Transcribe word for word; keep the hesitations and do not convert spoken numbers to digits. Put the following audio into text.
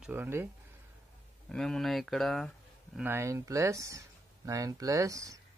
చూడండి ఏమేమి ఉన్నాయి ఇక్కడ nine plus nine plus.